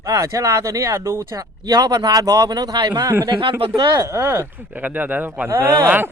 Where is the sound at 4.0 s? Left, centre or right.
Right.